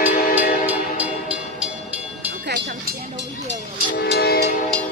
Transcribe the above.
Okay, come stand over here, Lola.